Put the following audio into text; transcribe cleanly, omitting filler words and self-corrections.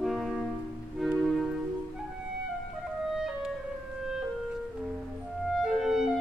(no speech)